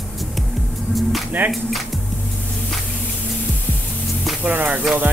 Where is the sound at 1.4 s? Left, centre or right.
Right.